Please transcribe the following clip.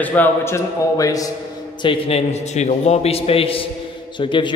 As well, which isn't always taken into the lobby space, so it gives you